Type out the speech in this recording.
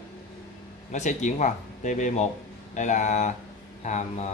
Nó sẽ chuyển vào TB1. Đây là hàm.